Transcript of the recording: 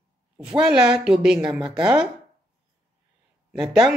Voilà, tobengamaka na ntango.